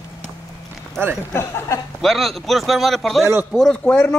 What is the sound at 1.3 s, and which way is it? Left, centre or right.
Speech, left.